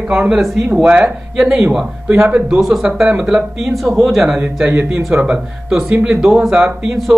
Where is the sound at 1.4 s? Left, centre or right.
Centre.